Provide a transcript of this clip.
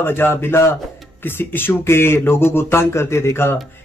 वजह, बिला किसी इशू के लोगों को तंग करते देखा।